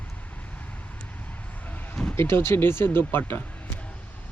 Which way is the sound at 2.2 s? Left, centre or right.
Left.